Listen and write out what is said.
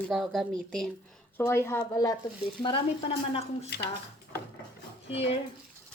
Gagamitin. So, I have a lot of this. Marami pa naman akong stock here.